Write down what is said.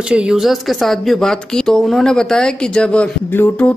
users के साथ भी बात की तो उन्होंने बताया कि जब ब्लूटूथ